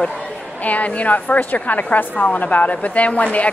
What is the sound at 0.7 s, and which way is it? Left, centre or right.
A woman's voice, left.